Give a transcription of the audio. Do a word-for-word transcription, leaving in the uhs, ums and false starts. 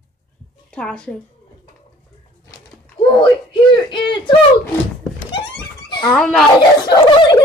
Tasha. Who here is talking? I don't know. I just.